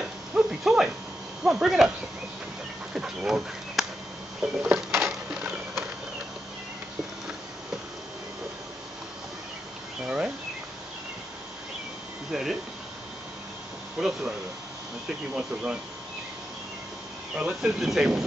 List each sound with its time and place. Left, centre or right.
0.0 s a sound: centre
1.4 s speech: centre
2.9 s speech: centre
4.7 s patter: right
5.3 s a sound: centre
10.0 s insect: centre
12.3 s speech: centre
13.9 s speech: centre
15.3 s speech: centre
17.4 s speech: centre